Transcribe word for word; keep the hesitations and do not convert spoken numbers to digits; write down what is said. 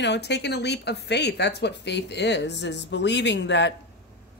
You know, taking a leap of faith. That's what faith is, is believing that